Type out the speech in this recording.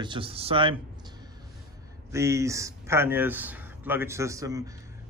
It's just the same. These panniers, luggage system.